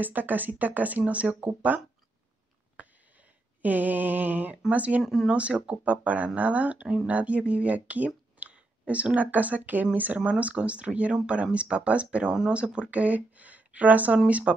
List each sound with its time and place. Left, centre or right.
0.0 s speech: right
2.8 s speech: right
5.0 s speech: centre
5.3 s speech: right